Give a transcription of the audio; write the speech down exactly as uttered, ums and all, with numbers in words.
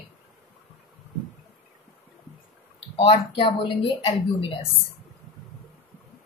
और क्या बोलेंगे, एल्ब्यूमिनस।